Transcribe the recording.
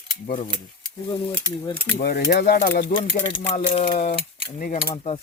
बरोबर आहे. फुगण होत नाही वरती. बरं, ह्या झाडाला 2 कॅरेट माल निघाल म्हणतात.